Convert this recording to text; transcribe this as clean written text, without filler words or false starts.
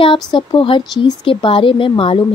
आप सबको हर चीज़ के बारे में मालूम।